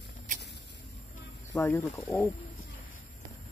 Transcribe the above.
ស្វាយើងលក្រអូប។